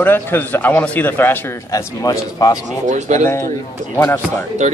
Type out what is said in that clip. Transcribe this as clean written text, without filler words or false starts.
Because I want to see the Thrasher as much as possible. 4 is better than 3. 1 Upstart.